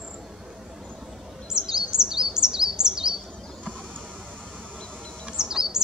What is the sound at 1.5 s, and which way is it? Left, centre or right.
Bird, centre.